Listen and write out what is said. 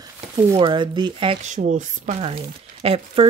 for the actual spine. At first,